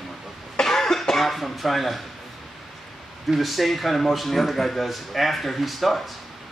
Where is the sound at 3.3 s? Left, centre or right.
Centre.